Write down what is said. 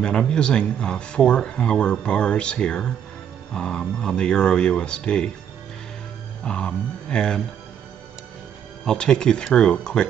And I'm using 4-hour bars here on the EURUSD. And I'll take you through a quick